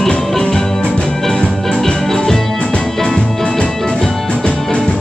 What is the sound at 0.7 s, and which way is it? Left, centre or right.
Music, left.